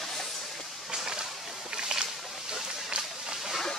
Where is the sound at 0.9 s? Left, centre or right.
Centre.